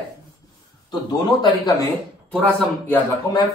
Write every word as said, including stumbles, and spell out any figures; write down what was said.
तो दोनों तरीका में थोड़ा सा याद रखो, मैं।